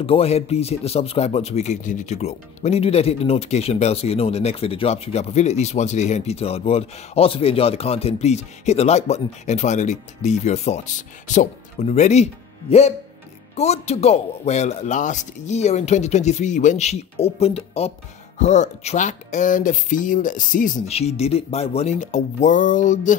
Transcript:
Go ahead, please hit the subscribe button so we can continue to grow. When you do that, hit the notification bell so you know when the next video drops. We drop a video at least once a day here in Peter Lord World. Also, if you enjoy the content, please hit the like button and finally leave your thoughts. So, when you're ready, yep, good to go. Well, last year in 2023, when she opened up her track and field season, she did it by running a world